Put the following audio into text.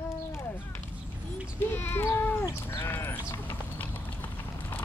Kiekje.